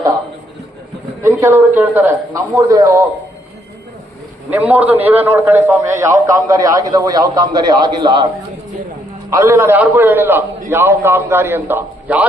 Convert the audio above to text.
ಇನ್ ಕೆಲವರು ಕೇಳ್ತಾರೆ, ನಮ್ಮೂರ್ದು ಹೇಳು, ನಿಮ್ಮೂರ್ದು ನೀವೇ ನೋಡ್ಕೊಳ್ಳಿ ಸ್ವಾಮಿ, ಯಾವ ಕಾಮಗಾರಿ ಆಗಿದವು, ಯಾವ ಕಾಮಗಾರಿ ಆಗಿಲ್ಲ. ಅಲ್ಲಿ ನಾನು ಯಾರಿಗೂ ಹೇಳಿಲ್ಲ ಯಾವ ಕಾಮಗಾರಿ ಅಂತ.